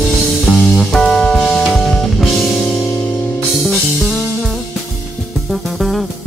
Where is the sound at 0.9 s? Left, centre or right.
Centre.